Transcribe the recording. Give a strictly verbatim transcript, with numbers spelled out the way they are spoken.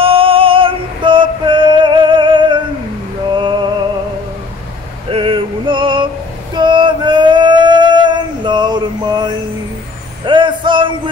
Tanta pena è una catena ormai e sangue.